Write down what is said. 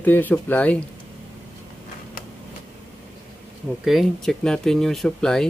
Ito yung supply. Okay, check natin yung supply.